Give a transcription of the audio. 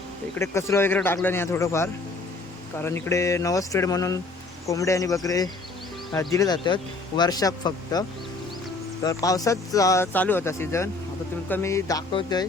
तर इकडे कचरा वगैरे टाकला नाही थोडंफार, कारण इकडे नवस फेड म्हणून कोंबडे आणि बकरे दिले जातात वर्षात फक्त. तर पावसात चालू होता सीझन. आता तुमका मी दाखवतोय.